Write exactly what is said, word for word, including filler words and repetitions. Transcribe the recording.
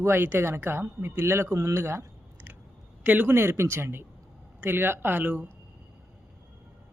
అయితే కనుక మీ పిల్లలకు ముందుగా తెలుగు నేర్పించండి. తెలుగు ఆలు.